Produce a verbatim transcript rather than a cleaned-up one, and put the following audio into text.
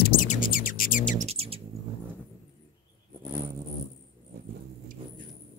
(no speech)